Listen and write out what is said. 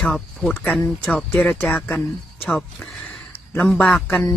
ชอบพูดกัน ชอบเจรจากัน ชอบลำบากกัน